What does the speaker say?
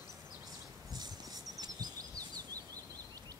(no speech)